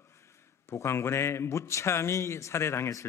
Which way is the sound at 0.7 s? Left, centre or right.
Left.